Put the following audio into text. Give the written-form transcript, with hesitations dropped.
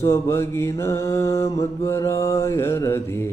ಸೊಬಗಿನ ಮಧ್ವರಾಯರದೇ.